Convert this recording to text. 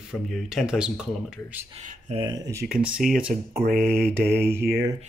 From you, 10,000 kilometers. As you can see, it's a grey day here.